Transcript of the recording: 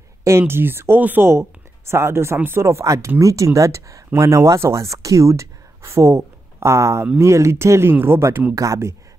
And he's also some sort of admitting that Mwanawasa was killed for merely telling Robert Mugabe.